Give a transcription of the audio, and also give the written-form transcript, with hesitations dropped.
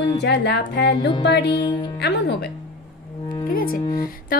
জ্বালা ফেলু পারি, এমন হবে, ঠিক আছে?